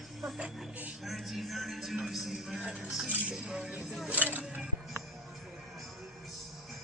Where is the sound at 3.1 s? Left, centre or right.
Right.